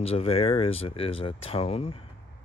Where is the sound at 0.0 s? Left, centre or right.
Left.